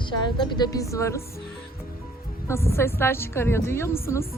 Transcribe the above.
Dışarıda bir de biz varız. Nasıl sesler çıkarıyor, duyuyor musunuz?